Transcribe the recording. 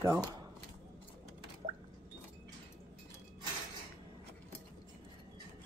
Go.